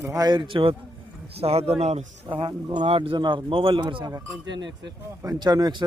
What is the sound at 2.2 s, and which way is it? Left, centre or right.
A man's voice, right.